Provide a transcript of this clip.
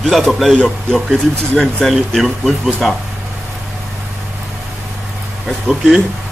Just have to apply your creativity when designing a movie poster. That's okay.